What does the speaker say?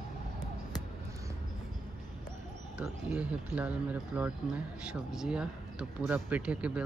तो ये है फिलहाल मेरे प्लॉट में सब्जियाँ। तो पूरा पेठे के।